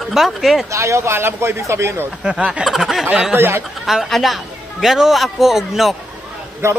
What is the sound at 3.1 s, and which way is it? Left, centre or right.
Speech, right.